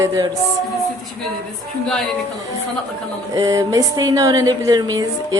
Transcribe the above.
Ediyoruz. Biz de size teşekkür ederiz. Küngü aileyle kalalım, sanatla kalalım. Mesleğini öğrenebilir miyiz?